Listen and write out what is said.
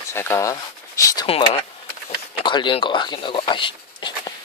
제가 시동만 걸리는 거 확인하고, 아이.